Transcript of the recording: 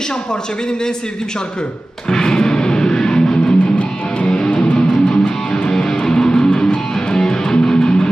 Muhteşem parça, benim de en sevdiğim şarkı.